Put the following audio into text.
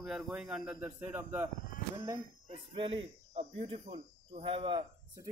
We are going under the shade of the building. It's really beautiful to have a sitting.